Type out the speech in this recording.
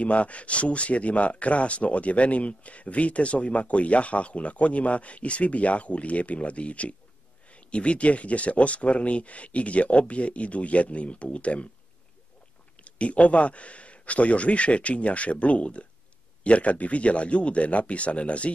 Susjedima krasno odjevenim, vitezovima koji jahahu na konjima i svi bijahu lijepi mladići. I vidjeh gdje se oskvrni i gdje obje idu jednim putem. I ova što još više činjaše blud, jer kad bi vidjela ljude napisane na zidu,